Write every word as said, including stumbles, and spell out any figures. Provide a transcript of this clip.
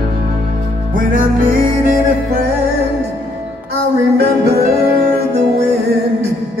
When I'm needing a friend, I remember the wind.